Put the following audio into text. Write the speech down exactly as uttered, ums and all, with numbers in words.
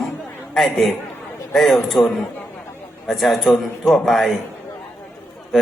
ให้เด็กและเยาวชน ประชาชนทั่วไป